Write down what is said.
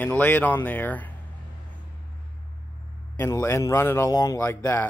And lay it on there and run it along like that.